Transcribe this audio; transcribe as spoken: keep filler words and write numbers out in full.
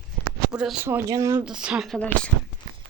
Burası hocanın odası arkadaşlar.